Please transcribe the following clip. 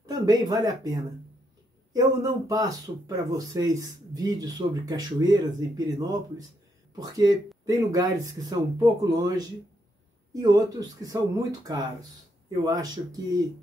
Também vale a pena. Eu não passo para vocês vídeos sobre cachoeiras em Pirenópolis, porque tem lugares que são um pouco longe e outros que são muito caros. Eu acho que